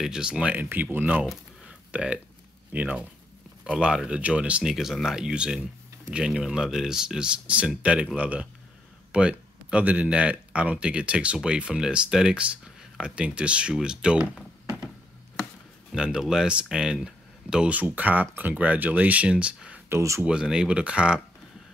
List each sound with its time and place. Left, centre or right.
0.0 s speech: centre
0.7 s speech: right
1.7 s a sound: centre
2.7 s speech: right
4.7 s speech: centre
15.9 s speech: centre
19.9 s speech: right
20.2 s speech: centre